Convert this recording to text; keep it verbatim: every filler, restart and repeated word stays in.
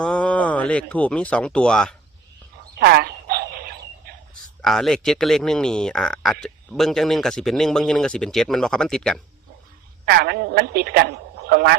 เลขธูปมีสองตัว ค่ะ อ่าเลขเจ็ดกับเลขหนึ่งนี่อ่าอาจจะเบิ่งจังหนึ่งก็สิเป็นหนึ่งเบิ่งจังหนึ่งก็สิเป็นเจ็ดมันบ่ครับมันติดกัน ค่ะ มันมันติดกันประมาณ